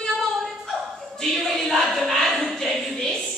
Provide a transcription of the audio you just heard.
Amore. Oh. Do you really like the man who gave you this?